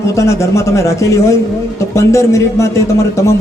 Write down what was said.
પોતાના ઘરમાં તમે રાખેલી હોય તો 15 મિનિટમાં તે તમારે તમામ.